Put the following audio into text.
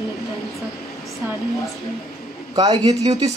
त्यांचा साडी नेसली. काय घेतली होती?